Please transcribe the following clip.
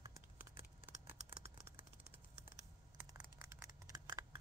(no speech)